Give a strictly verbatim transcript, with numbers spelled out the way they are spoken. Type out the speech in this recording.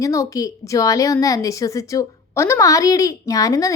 നോക്കി ജ്വാലയൊന്ന് നിശ്വസിച്ചു. ഒന്ന് മാറിയടി, ഞാനിന്ന്.